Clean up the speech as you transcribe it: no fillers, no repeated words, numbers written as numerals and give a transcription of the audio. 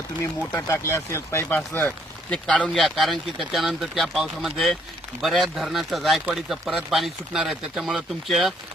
तुम्ही मोटर टाकले असेल, पाईप असेल, ते काढून घ्या, कारण की त्याच्यानंतर त्या पावसामध्ये बऱ्याच धरणाचं जायकवाडीचं परत पाणी सुटणार आहे. त्याच्यामुळे तुमच्या